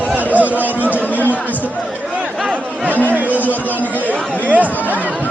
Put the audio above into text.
Reservoir నుంచి నీళ్లు తీసుకు మన నియోజకవర్గానికి నీళ్లు ఇస్తామని చెప్పి.